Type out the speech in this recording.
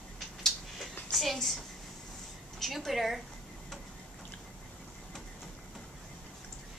Since Jupiter